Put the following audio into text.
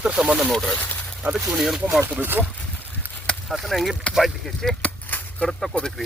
ಸಂಬಂಧ ನೋಡ್ರಿ. ಅದಕ್ಕೆ ಇವನು ಏನ್ಕೊ ಮಾಡ್ಕೋಬೇಕು, ಹಸನ ಹಂಗೆ ಬಾಯ್ದು ಹೆಚ್ಚಿ ಕಡ್ದು ತಕ್ಕೋಬೇಕ್ರಿ.